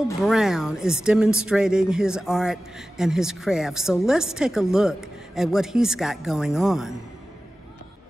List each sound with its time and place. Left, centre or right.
0.2 s speech: centre